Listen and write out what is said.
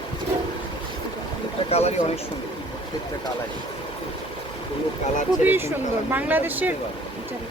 প্রত্যেকটা কালারই অনেক সুন্দর, প্রত্যেকটা কালারই, কোনো কালার খুবই সুন্দর। বাংলাদেশের।